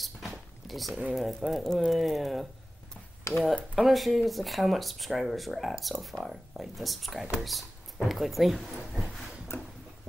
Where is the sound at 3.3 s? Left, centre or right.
Left.